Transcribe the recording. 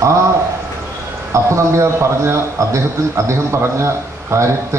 ആ അപ്പു നമ്പ്യാർ പറഞ്ഞ അദ്ദേഹം പറഞ്ഞ കാര്യത്തെ.